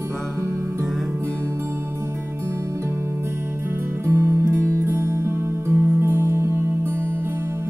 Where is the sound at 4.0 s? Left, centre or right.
Right.